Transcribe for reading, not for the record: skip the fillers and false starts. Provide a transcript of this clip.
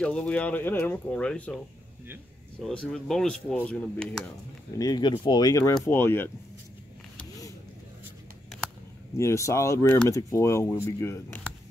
Got Liliana and an Emrakul already, so. Yeah. So let's see what the bonus foil is going to be here. We need a good foil. We ain't got a rare foil yet. Need a solid rare mythic foil, we'll be good.